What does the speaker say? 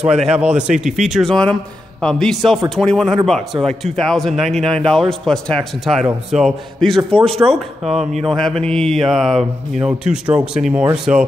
Why they have all the safety features on them. These sell for 2,100 bucks. They're like $2,099 plus tax and title. So these are four-stroke. You don't have any, two strokes anymore. So.